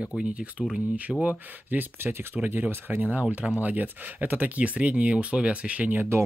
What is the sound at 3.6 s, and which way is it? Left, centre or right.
Speech, right.